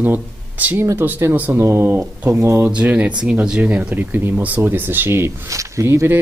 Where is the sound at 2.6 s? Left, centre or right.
Centre; by 6.2 s right.